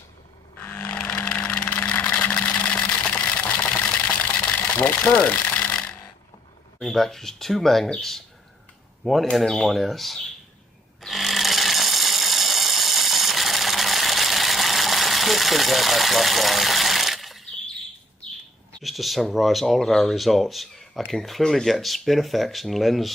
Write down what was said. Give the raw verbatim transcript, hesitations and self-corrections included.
Won't turn. Bring back just two magnets, one N and one S. Still spins anti-clockwise. Just to summarize all of our results, I can clearly get spin effects and Lenz's.